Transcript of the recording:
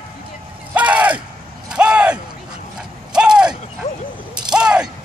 Hey! Hey! Hey! Hey!